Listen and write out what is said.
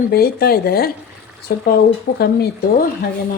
ಬೇಯ್ತಾ ಇದೆ. ಸ್ವಲ್ಪ ಉಪ್ಪು ಕಮ್ಮಿ ಇತ್ತು, ಹಾಗೆ.